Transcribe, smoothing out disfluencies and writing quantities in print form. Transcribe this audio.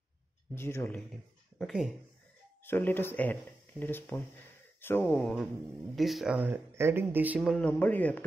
0 लेखिदिउँ। Okay, so let us add, let us point. So this adding decimal number, you have to.